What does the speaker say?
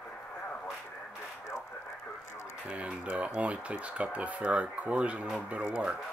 And only takes a couple of ferrite cores and a little bit of work.